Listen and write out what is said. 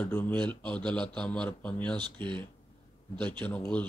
ډومیل او د لتمر په مینځ کې د چنغوز.